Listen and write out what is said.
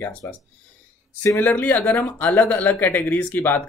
आसपास। सिमिलरली अगर हम अलग अलग कैटेगरीज की बात